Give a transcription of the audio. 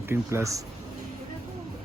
15 plus.